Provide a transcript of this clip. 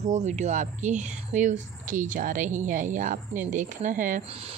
वो वीडियो आपकी व्यूज़ की जा रही है, या आपने देखना है।